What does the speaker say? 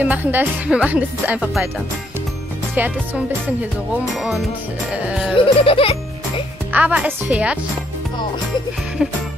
Wir machen das jetzt einfach weiter. Es fährt es so ein bisschen hier so rum und aber es fährt. Oh.